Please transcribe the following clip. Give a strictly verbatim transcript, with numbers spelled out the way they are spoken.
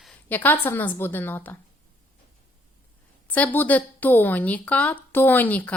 Яка це в нас буде нота? Це буде тоніка, тоніка.